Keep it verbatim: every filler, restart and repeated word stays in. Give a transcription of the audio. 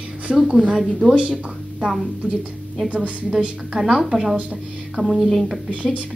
Ссылку на видосик, там будет этого с видосика канал, пожалуйста, кому не лень, подпишитесь.